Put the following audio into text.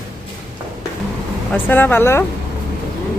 আছে না ভালো?